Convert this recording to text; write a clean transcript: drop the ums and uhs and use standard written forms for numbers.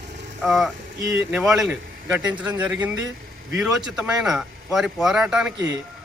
ఈ నివాళిని ఘటించడం జరిగింది. వీరోచితమైన వారి పోరాటానికి.